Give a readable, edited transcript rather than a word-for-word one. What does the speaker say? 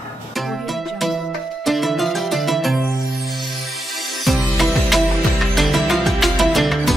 Audio Jungle.